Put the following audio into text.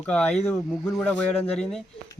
ఒక 5 ముగ్గులు కూడా పోయడం జరిగింది.